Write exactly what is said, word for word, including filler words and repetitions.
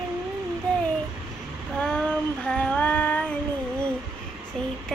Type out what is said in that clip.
वन्दे भवं भवानी. सीता.